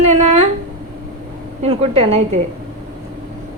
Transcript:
నేను కొట్టాను అయితే.